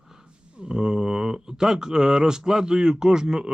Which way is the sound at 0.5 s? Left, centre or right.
Centre.